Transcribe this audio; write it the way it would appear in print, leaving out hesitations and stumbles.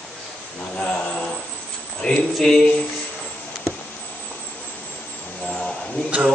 Mga parente, mga amigo.